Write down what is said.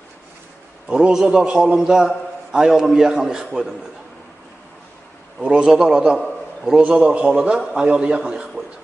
Ro'zador holimda ayolimga yaqinlik qilib qo'ydim dedi. Ro'zador odam ro'zador holida ayoliga yaqinlik qilib qo'ydi.